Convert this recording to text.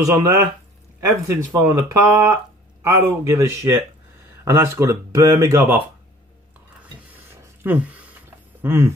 On there. Everything's falling apart. I don't give a shit. And that's going to burn me gob off.